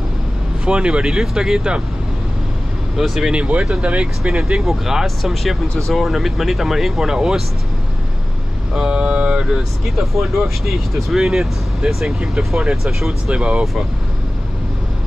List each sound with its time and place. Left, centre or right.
0.7 s speech: right
3.0 s speech: centre
3.3 s speech: right
4.2 s speech: centre
8.7 s speech: centre
9.6 s speech: centre
11.2 s speech: centre
13.3 s speech: right